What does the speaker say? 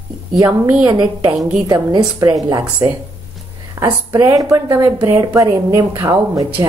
Yummy અને tangy તમને spread લાગશે. આ સ્પ્રેડ પણ તમે બ્રેડ પર એમને એમ ખાઓ, મજા.